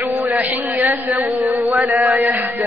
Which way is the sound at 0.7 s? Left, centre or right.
Right.